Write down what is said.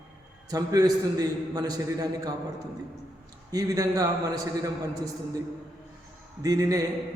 చంపివేస్తుంది, మన శరీరాన్ని కాపాడుతుంది. ఈ విధంగా మన శరీరం పనిచేస్తుంది. దీనినే.